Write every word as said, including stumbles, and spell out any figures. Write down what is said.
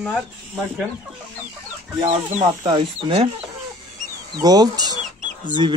Bunlar bakın, yazdım hatta üstüne. Gold Zebra.